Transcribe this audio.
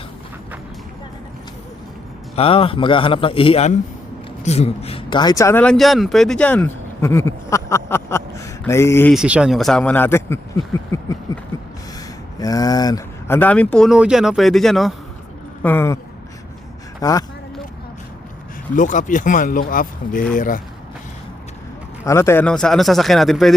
Ah, maghahanap ng ihian? Kahit saan na lang dyan, pwede dyan. Naiihi si Sean, yung kasama natin. Yan. Ang daming puno dyan, oh. Pwede dyan, oh. Ha? Look up yaman, look up. Ang bihira. Ano tayo, ano sasakyan natin? Pwede.